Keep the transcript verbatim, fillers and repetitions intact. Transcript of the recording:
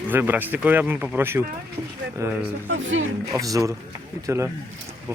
Wybrać, tylko ja bym poprosił O wzór. O wzór i tyle. Bo